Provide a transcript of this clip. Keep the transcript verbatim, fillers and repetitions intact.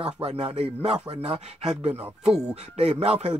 Mouth right now, their mouth right now has been a fool. Their mouth has